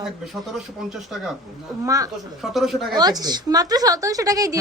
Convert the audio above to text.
থাকবে 1750 টাকা আপু। 1700 টাকা থাকবে। মাত্র 1700 টাকায়।